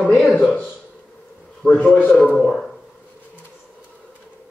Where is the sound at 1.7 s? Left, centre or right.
Left.